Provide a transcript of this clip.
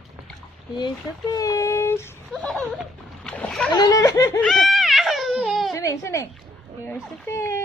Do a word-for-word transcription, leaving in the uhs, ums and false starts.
Here's the fish. Swimming, swimming. Here's the fish.